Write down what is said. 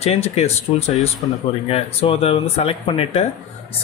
Change case டூல்ஸை use பண்ண போகிறீங்க. So அதை வந்து செலக்ட் பண்ணிவிட்டு.